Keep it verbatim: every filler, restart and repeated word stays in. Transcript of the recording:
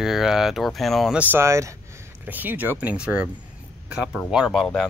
Your uh, door panel on this side. Got a huge opening for a cup or water bottle down.